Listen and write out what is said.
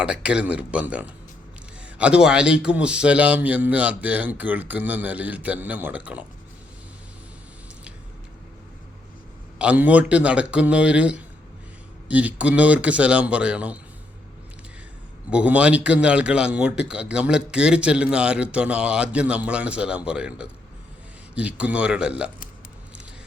മടക്കൽ നിർബന്ധമാണ്. അത് വഅലൈക്കും മുസ്സലാം എന്ന് അദ്ദേഹം കേൾക്കുന്ന നിലയിൽ തന്നെ മടക്കണം. അങ്ങോട്ട് നടക്കുന്നവർ ഇരിക്കുന്നവർക്ക് സലാം പറയണം. ബഹുമാനിക്കുന്ന ആളുകൾ അങ്ങോട്ട് നമ്മളെ കയറി ചെല്ലുന്ന ആരടുത്താണ് ആദ്യം നമ്മളാണ് സലാം പറയേണ്ടത്, ഇരിക്കുന്നവരോടല്ല.